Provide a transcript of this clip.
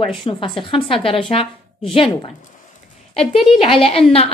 120.5 درجة جنوبا. الدليل على أن